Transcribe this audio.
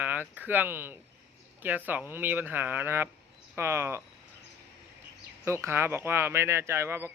เครื่อง เกียร์2มีปัญหานะครับ ก็ ลูกค้าบอกว่าไม่แน่ใจว่า